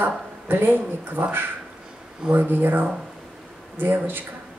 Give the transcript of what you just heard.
Пленник ваш, мой генерал, девочка.